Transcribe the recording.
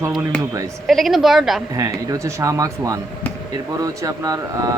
সর্বনিম্ন প্রাইস। এটা কিন্তু বড়টা। হ্যাঁ, এটা হচ্ছে শাহ মার্কস 1। এরপরে হচ্ছে আপনার।